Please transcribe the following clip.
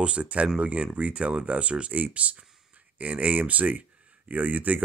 Close to 10 million retail investors, apes, in AMC. You know, you think